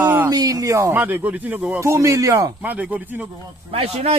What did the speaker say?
2 million. Man dey go, the thing no go work. 2 million. Man dey go, the thing no go work. My shrine.